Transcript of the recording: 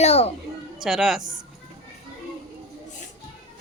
સરસ.